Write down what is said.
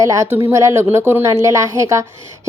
तुम्ही मला लग्न करून आणलेलं आहे का?